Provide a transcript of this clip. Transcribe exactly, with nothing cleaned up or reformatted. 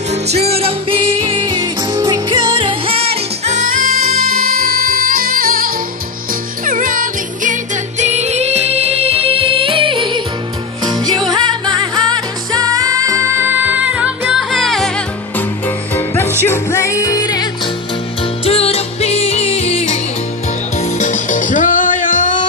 To the beat, we could have had it all. Rolling in the deep. You had my heart inside of your hand, but you played it to the beat. Throw your